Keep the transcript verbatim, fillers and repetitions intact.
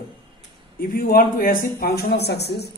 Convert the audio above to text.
If you want to achieve functional success.